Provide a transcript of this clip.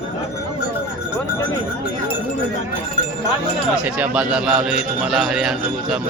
म्हशाच्या बाजारला आलोय. तुम्हाला हरियाणा रघुचा.